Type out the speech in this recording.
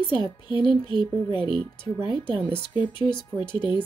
Please have pen and paper ready to write down the scriptures for today's